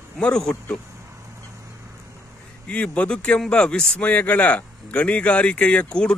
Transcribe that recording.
ಮರುಹುಟ್ಟು. ಈ ಬದುಕೆಂಬ ವಿಸ್ಮಯಗಳ ಗಣಿಗಾರಿಕೆಯ ಕೂಡು.